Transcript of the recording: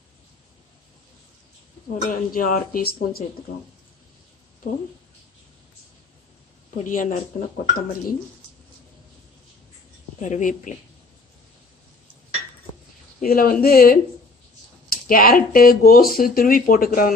ஒரு 5-6 டீஸ்பூன் சேர்த்துக்கலாம். இப்போது பொடியாக நறுக்குன கொத்தமல்லி, கருவேப்பிலை. இதில் வந்து கேரட்டு, கோஸு துருவி போட்டுக்கிறோம்.